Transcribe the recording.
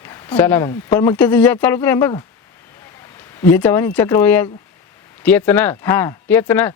चला मग. पण मग त्याचं या चालूच नाही बघ, याच्या वाणी चक्रवाढ या. तेच ना. हा. तेच ना.